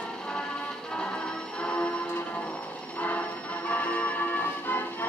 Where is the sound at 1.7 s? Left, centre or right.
Centre.